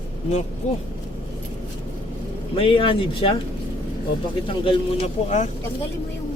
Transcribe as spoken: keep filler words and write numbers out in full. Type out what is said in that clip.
Naku. May anib siya. O, pakitanggal muna po ah. Tanggalin mo yung